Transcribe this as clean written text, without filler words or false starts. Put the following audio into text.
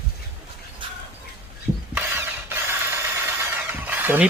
ตัวนี้